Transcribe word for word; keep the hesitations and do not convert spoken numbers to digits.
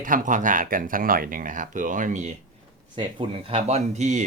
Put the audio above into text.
ทำความสะอาดกันสักหน่อยหนึ่งนะครับเผื่อว่ามันมี เศษฝุ่นคาร์บอนที่